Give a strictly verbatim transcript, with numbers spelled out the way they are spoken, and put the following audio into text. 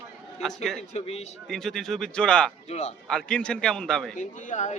আজকে তিনশো বিশ। তিনশো তিনশো বিশ জোড়া। জোড়া। আর কিনছেন কেমন দামে? কিনছি।